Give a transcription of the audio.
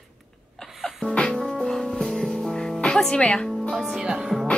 開始未啊？開始啦。